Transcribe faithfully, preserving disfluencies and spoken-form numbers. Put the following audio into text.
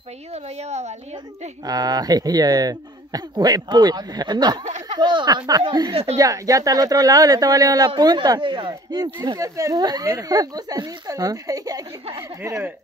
Apellido lo lleva Valiente. Ay, ay, juepuy. No. Ya, ya está al otro lado, le está valiendo la punta. Y sí, es el valiente y el gusanito le traía aquí. Mire.